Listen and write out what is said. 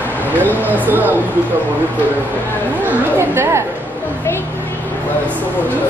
Look at that. But so much.